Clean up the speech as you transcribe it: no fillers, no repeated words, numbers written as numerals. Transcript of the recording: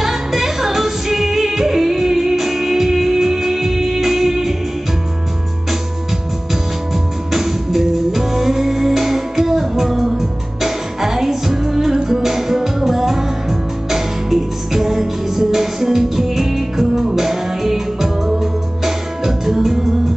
ってほしい。誰かを愛することはいつか傷つき怖いものと。